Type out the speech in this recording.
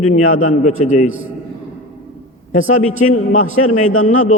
Dünyadan göçeceğiz. Hesap için mahşer meydanına doğru.